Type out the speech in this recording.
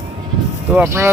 তো আপনারা।